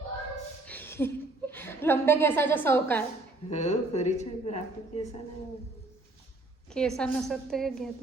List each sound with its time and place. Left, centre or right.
0.6 s chuckle: centre
3.5 s speech: left
6.7 s a woman's voice: centre